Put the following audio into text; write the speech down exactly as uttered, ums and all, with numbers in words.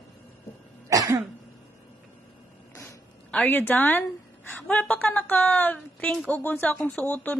Are you done? Wala pa ka naka-think og unsa akong suoton.